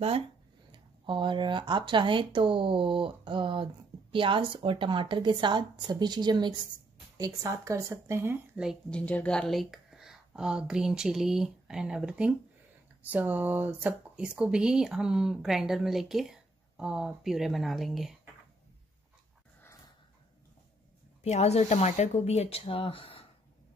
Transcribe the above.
बार। और आप चाहें तो प्याज और टमाटर के साथ सभी चीज़ें मिक्स एक साथ कर सकते हैं, like ginger garlic, green chilli and everything. So सब इसको भी हम ग्राइंडर में लेके प्यूरे बना लेंगे। प्याज और टमाटर को भी अच्छा।